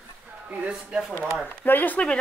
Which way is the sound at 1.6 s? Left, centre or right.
Left.